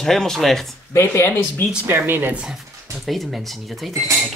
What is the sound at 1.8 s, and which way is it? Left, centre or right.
Speech, right.